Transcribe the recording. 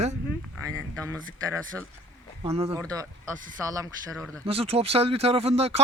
Aynen, damızlıklar asıl Anladım. orada, asıl sağlam kuşlar orada. Nasıl Topselvi tarafında?